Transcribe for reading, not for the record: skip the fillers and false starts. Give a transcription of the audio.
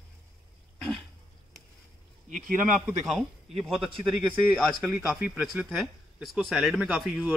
ये खीरा मैं आपको दिखाऊं, ये बहुत अच्छी तरीके से आजकल की काफ़ी प्रचलित है, इसको सैलेड में काफ़ी यूज हो।